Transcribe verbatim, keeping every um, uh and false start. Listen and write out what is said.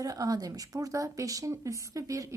A demiş. Burada beşin üslü bir